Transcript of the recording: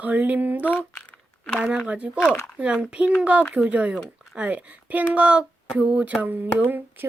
걸림도 많아가지고 그냥 핑거 교정용, 아니 핑거 교정용.